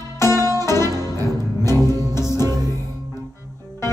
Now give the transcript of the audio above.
That misery.